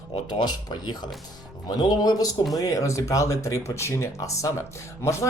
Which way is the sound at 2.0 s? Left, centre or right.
Left.